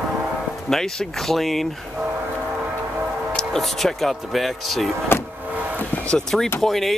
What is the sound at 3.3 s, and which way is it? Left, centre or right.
Speech, centre.